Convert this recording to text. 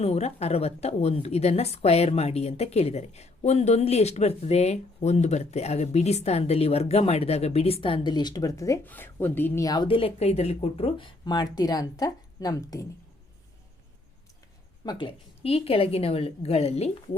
161. ಇದನ್ನು ಸ್ಕ್ವಯರ್ ಮಾಡಿ ಅಂತ ಕೇಳಿದ್ದಾರೆ. ಒಂದೊಂದ್ಲಿ ಎಷ್ಟು ಬರ್ತದೆ? ಒಂದು ಬರ್ತದೆ. ಆಗ ಬಿಡಿ ಸ್ಥಾನದಲ್ಲಿ ವರ್ಗ ಮಾಡಿದಾಗ ಬಿಡಿ ಸ್ಥಾನದಲ್ಲಿ ಎಷ್ಟು ಬರ್ತದೆ? ಒಂದು. ಇನ್ನು ಯಾವುದೇ ಲೆಕ್ಕ ಇದರಲ್ಲಿ ಕೊಟ್ಟರು ಮಾಡ್ತೀರಾ ಅಂತ ನಂಬ್ತೀನಿ. ಮಕ್ಕಳೇ, ಈ ಕೆಳಗಿನಗಳಲ್ಲಿ.